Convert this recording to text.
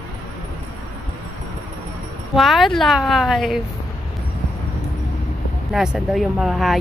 Wildlife! Nasaan daw yung mga hayop?